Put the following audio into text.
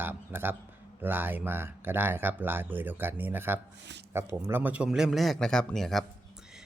นะครับไลน์มาก็ได้ครับไลน์เบอร์เดียวกันนี้นะครับครับผมเรามาชมเล่มแรกนะครับเนี่ยครับ